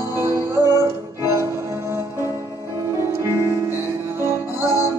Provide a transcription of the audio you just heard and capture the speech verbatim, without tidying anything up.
Your God, and I'm a